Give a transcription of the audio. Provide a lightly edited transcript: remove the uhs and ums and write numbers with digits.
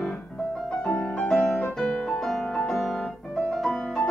(no speech)